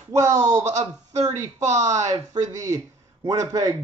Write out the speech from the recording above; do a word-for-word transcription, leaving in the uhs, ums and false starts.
twelve of thirty-five for the Winnipeg.